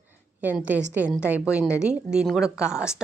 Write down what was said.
ఎంత వేస్తే ఎంత అయిపోయింది అది. దీన్ని కూడా కాస్త.